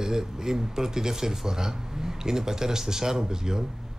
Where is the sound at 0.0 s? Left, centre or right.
Centre.